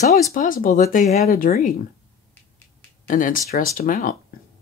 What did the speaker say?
It's always possible that they had a dream and it stressed them out.